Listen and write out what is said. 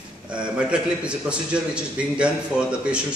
MitraClip is a procedure which is being done for the patients.